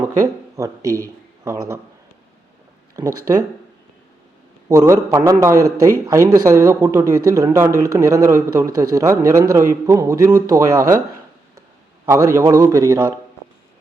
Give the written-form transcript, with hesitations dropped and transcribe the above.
நமக்கு வட்டி. அவ்வளோதான். நெக்ஸ்ட்டு, ஒருவர் 12,000ஐ 5% கூட்டு வட்டி வீதத்தில் 2 ஆண்டுகளுக்கு நிரந்தர வைப்பு தொகுத்து வச்சுக்கிறார். நிரந்தர வைப்பு முதிர்வு தொகையாக அவர் எவ்வளவு பெறுகிறார்?